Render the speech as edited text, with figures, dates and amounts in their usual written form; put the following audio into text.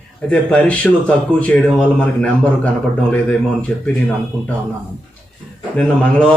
అయితే పరీక్షలు తక్కువ చేయడం వల్ల మనకి నెంబర్ కనపడడం లేదేమో అని చెప్పి నేను అనుకుంటా ఉన్నాను. నిన్న మంగళవారం.